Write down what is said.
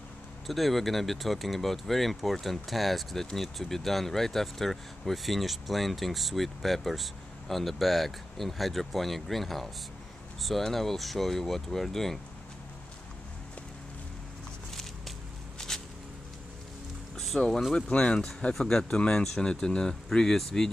Today we're going to be talking about very important tasks that need to be done right after we finish planting sweet peppers on the bag in hydroponic greenhouse. And I will show you what we're doing. So when we plant, I forgot to mention it in the previous video.